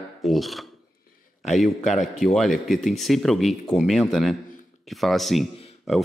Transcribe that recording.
Por. Aí o cara aqui olha, porque tem sempre alguém que comenta, né? Que fala assim, aí o